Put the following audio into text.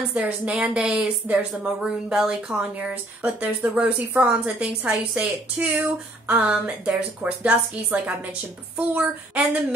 There's Nandays, there's the maroon belly conures, but there's the rosy frons, I think's how you say it too. There's of course duskies, like I mentioned before, and the